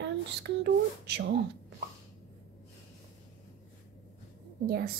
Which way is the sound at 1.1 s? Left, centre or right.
Right.